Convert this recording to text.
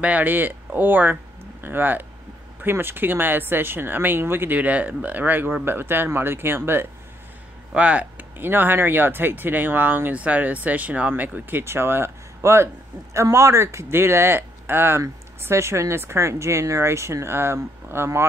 About it. Or, like, pretty much kick them out of session. I mean, we could do that regular, but without a modded account. But, like, you know how y'all take too dang long inside of the session, I'll make we kick y'all out. Well, a modder could do that, especially in this current generation,